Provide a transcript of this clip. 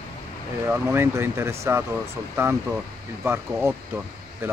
Al momento è interessato soltanto il varco 8 della